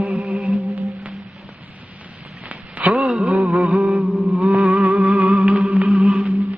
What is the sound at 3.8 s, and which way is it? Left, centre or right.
Mantra, centre.